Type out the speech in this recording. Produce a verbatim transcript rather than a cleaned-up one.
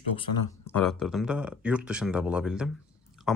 doksana arattırdığımda yurt dışında bulabildim.